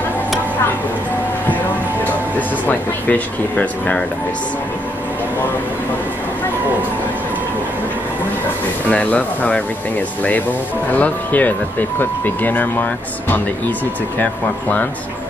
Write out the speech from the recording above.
This is like a fish keeper's paradise. And I love how everything is labeled. I love here that they put beginner marks on the easy to care for plants.